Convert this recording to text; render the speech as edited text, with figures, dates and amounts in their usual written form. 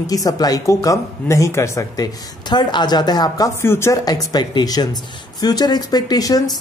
की सप्लाई को कम नहीं कर सकते। थर्ड आ जाता है आपका future expectations. Future expectations.